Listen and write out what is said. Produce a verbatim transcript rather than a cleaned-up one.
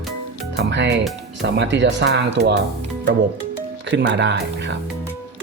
ทำให้สามารถที่จะสร้างตัวระบบขึ้นมาได้นะครับ